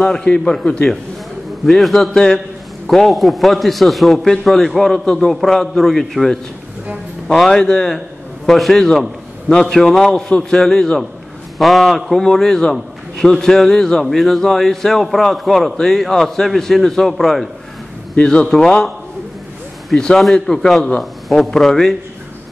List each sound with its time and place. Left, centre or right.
0.0 s a man's voice: centre
1.7 s a man's voice: centre
18.1 s a man's voice: centre
20.3 s a man's voice: centre